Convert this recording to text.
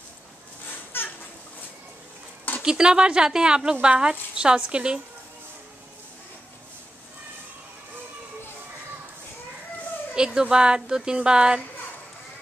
कितना बार जाते हैं आप लोग बाहर शौच के लिए? एक दो बार, दो तीन बार।